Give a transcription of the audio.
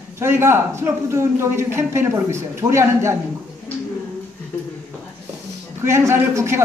저희가 슬로푸드 운동이 지금 캠페인을 벌이고 있어요. 조리하는 대한민국. 그 행사를 국회가